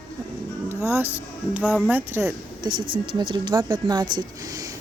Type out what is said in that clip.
2 метри 10 сантиметрів, 2,15.